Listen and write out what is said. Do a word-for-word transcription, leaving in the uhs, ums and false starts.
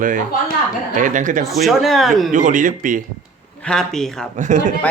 เลย ฟ้อนหลับกัน แต่เฮ็ดหยังคือจังคุย โชนัน อยู่อยู่เกาหลีจักปี ห้าปีครับ